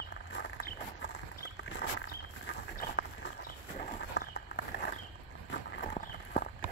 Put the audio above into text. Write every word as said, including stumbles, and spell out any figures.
(no speech)